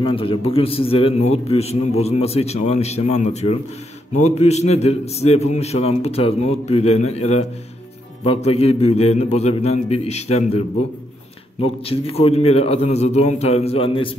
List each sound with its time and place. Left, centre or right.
0.0 s a man's voice: left
11.6 s a man's voice: left